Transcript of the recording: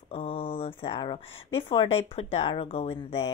All of the arrow. Before they put the arrow go in there.